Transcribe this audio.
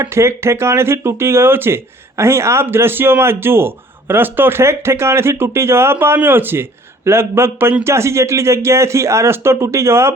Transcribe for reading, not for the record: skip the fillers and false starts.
ઠેક ઠેકાણેથી તૂટી ગયો છે. અહીં આપ દ્રશ્યોમાં જુઓ, રસ્તો ઠેક ઠેકાણેથી તૂટી જવા પામ્યો છે. લગભગ 85 જેટલી જગ્યાએથી આ રસ્તો તૂટી જવા.